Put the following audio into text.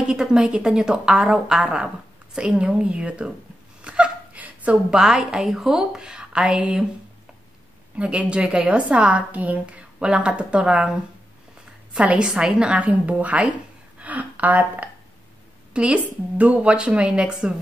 Makikita at makikita nyo to araw-araw sa inyong YouTube. So, bye! I hope ay nag-enjoy kayo sa aking walang katuturang salaysay ng aking buhay. At please do watch my next